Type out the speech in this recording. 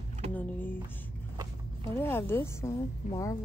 None of these. Oh, they have this one. Marvel.